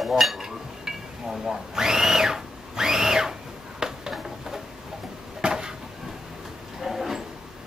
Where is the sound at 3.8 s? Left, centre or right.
Centre.